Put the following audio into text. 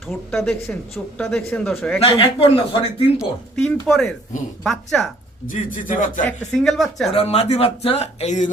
ঠোঁটটা দেখছেন, চোখটা দেখছেন দর্শক, একদম। না, এক পর না, সরি, তিন পর। তিন পরের বাচ্চা। জি জি জি, বাচ্চা। একটা সিঙ্গেল বাচ্চা। ওটা মাদি বাচ্চা, এই।